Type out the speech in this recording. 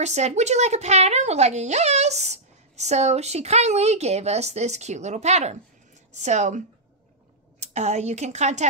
Said, would you like a pattern? We're like, yes. So she kindly gave us this cute little pattern. So you can contact